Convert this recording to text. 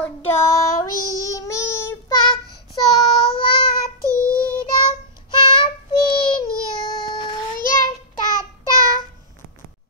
Do, re, mi, fa, sol, la, ti, do. Happy New Year, ta ta.